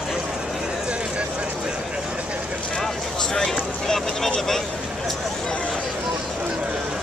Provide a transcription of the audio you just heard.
Straight up in the middle of it.